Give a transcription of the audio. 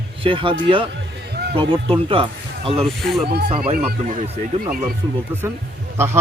সে হাদিয়া প্রবর্তনটা আল্লাহ রসুল এবং সাহাবাইয়ের মাধ্যমে হয়েছে। এই জন্য আল্লাহ রসুল বলতেছেন,